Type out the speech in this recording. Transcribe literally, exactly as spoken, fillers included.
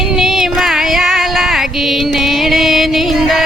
ની માયા લાગી નેણે નીંદર.